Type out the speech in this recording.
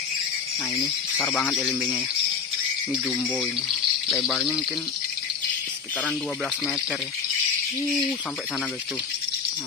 Nah, ini besar banget ya limbenya ya. Ini jumbo ini. Lebarnya mungkin sekitaran 12 meter ya. Sampai sana guys tuh.